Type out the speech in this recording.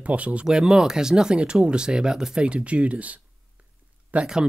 Apostles, where Mark has nothing at all to say about the fate of Judas. That comes